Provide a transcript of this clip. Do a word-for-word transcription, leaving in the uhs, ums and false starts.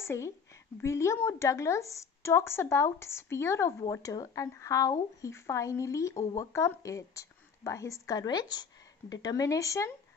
Say, William O. Douglas talks about his fear of water and how he finally overcome it by his courage, determination.